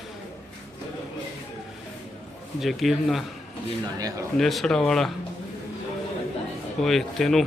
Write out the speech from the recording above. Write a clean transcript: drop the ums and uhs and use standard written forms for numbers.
જે ગીરના નેસડાવાળા હોય તેનું.